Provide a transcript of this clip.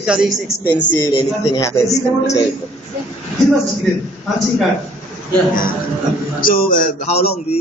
Because it's expensive, anything happens, can be terrible. Punching card. Yeah. So how long do you